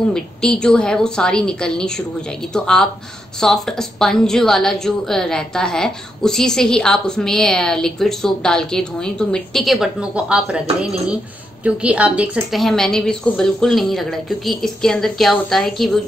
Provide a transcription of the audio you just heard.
मिट्टी जो है वो सारी निकलनी शुरू हो जाएगी। तो आप सॉफ्ट स्पंज वाला जो रहता है उसी से ही आप उसमें लिक्विड सोप डाल के धोएं। तो मिट्टी के बर्तनों को आप रगड़े नहीं, क्योंकि आप देख सकते हैं मैंने भी इसको बिल्कुल नहीं रगड़ा, क्योंकि इसके अंदर क्या होता है कि वो